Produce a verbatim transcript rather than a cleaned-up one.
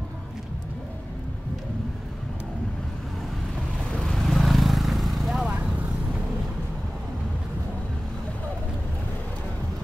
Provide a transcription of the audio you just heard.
不要玩。